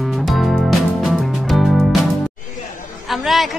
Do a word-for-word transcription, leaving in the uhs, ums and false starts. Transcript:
আমরা এখন।